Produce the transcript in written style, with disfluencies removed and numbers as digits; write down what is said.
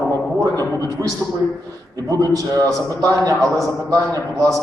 Обговорення, будуть виступи і будуть запитання, але запитання, будь ласка.